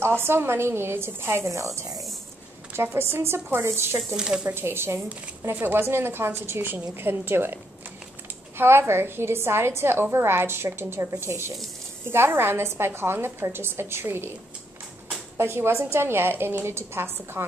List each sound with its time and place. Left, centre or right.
0.0 s speech: right
2.7 s speech: right
3.3 s a woman's voice: right
3.6 s speech: right
4.2 s speech: centre
4.5 s a woman's voice: right
5.5 s a woman's voice: right
8.5 s a woman's voice: right
15.3 s a woman's voice: right